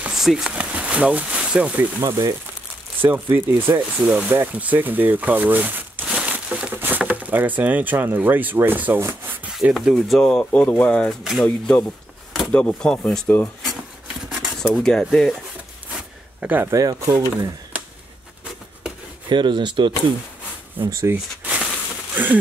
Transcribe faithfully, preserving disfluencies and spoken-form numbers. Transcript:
Six, no, seven fifty, my bad. seven fifty is actually a vacuum secondary carburetor. Like I said, I ain't trying to race race, so it'll do the job. Otherwise, you know, you double, double pumping and stuff. So we got that. I got valve covers and headers and stuff too. Let me see.